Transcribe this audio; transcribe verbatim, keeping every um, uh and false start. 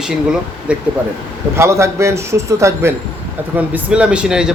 মেশিনগুলো দেখতে পারেন। তো ভালো থাকবেন, সুস্থ থাকবেন। এতক্ষণ বিসমিল্লাহ মেশিনারি।